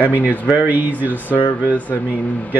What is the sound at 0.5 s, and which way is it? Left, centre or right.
Speech, right.